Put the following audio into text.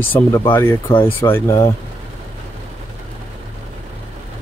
Some of the body of Christ right now.